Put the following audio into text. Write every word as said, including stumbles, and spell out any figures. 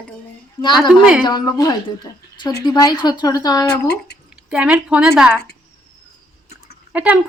না না, ভাই জামাইবাবু হয়তো এটা। ছোটদি ভাই, ছোট ছোট জামাইবাবু। ট্যামের ফোনে দা এটা।